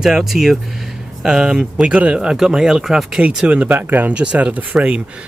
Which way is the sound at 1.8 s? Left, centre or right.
Right.